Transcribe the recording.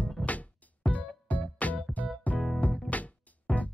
(no speech)